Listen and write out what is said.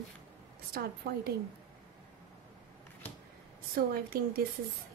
Start fighting. So I think this is